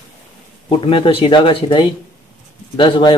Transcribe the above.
Put में तो सीधा का सीधा ही 10 बाय।